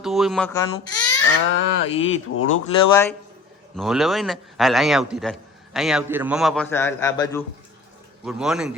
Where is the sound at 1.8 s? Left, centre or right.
Left.